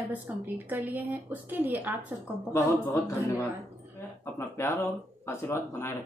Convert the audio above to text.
बस कंप्लीट कर लिए हैं, उसके लिए आप सबका बहुत बहुत बहुत धन्यवाद। अपना प्यार और आशीर्वाद बनाए रखें।